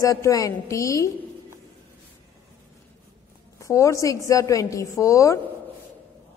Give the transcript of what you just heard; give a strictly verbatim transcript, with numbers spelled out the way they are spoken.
Twenty, four six are twenty-four.